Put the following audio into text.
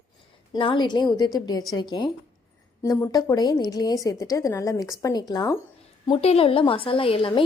4 இட்லியும் உதிர்த்து இப்படி வச்சுருக்கேன். இந்த முட்டை கூடயே இந்த இட்லியையும் சேர்த்துட்டு இதை நல்லா மிக்ஸ் பண்ணிக்கலாம். முட்டையில் உள்ள மசாலா எல்லாமே.